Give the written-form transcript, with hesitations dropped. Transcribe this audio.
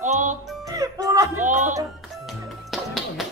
뭐라는 거야?